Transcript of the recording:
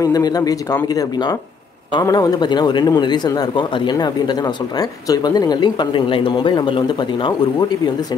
இந்த மாதிரி தான் பேஜ் காமிக்குது அப்படின்னா காமனாக வந்து பார்த்தீங்கன்னா ஒரு 2-3 ரீசன் தான் இருக்கும். அது என்ன அப்படின்றத நான் சொல்கிறேன். ஸோ இப்போ வந்து நீங்கள் லிங்க் பண்ணுறீங்களா, இந்த மொபைல் நம்பரில் வந்து பார்த்தீங்கன்னா ஒரு ஓடிபி வந்து சென்ட்.